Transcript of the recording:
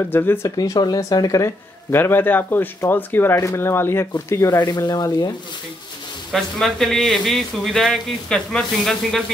जल्दी से स्क्रीनशॉट लें, सेंड करें। घर बैठे आपको स्टॉल्स की वैरायटी मिलने वाली है, कुर्ती की वैरायटी मिलने वाली है। कस्टमर के लिए ये भी सुविधा है कि customer single single.